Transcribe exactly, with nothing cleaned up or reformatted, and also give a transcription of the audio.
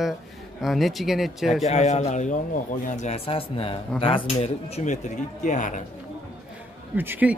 Nechiga necha? Aka, ayollari yong'oq qolgan joyi sasna, razmeri uch metrga ikki yarim. Uchga.